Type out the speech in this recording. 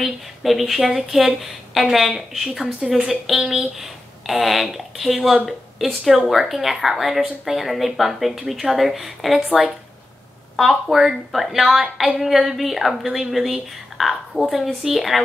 Maybe she has a kid, and then she comes to visit Amy, and Caleb is still working at Heartland or something, and then they bump into each other, and it's like awkward, but not. I think that would be a really, really cool thing to see, and I